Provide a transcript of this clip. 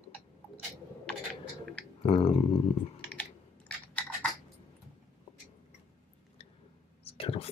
Let's cut off